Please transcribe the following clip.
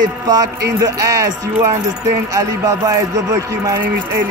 Fuck in the ass, you understand? Alibaba is over here, my name is Eli.